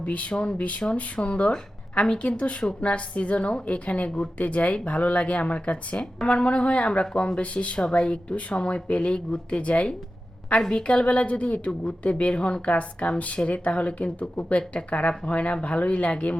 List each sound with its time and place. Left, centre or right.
0.0 s speech: left